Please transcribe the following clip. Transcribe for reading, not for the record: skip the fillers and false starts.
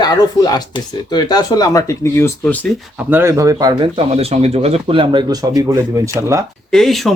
আরো ফুল আসতেছে। তো এটা আসলে আমরা টেকনিক ইউজ করছি, আপনারা এভাবে পারবেন। তো আমাদের সঙ্গে যোগাযোগ করলে আমরা এগুলো সবই বলে দেবো ইনশাল্লাহ। এই।